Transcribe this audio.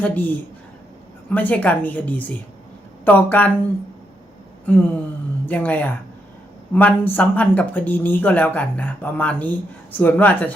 คดี ไม่ใช่การมีคดีสิ ต่อการ ยังไงอ่ะ มันสัมพันธ์กับคดีนี้ก็แล้วกันนะ ประมาณนี้ ส่วนว่าจะ